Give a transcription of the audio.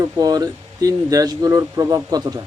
উপর তিন দেশগুলোর প্রভাব কতটা?